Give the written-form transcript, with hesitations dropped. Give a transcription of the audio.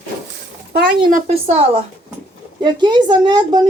Пані написала, який занедбаний.